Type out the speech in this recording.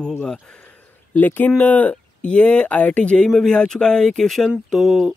होगा। लेकिन ये IIT JEE में भी आ चुका है ये क्वेश्चन, तो।